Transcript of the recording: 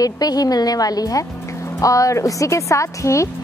पे ही मिलने वाली है। और उसी के साथ ही।